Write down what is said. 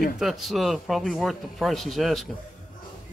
That's probably worth the price he's asking.